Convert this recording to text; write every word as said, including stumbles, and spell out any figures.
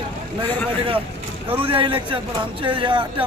नगरपालिका करू द्या इलेक्शन, पण आमचे या अट्ट्या.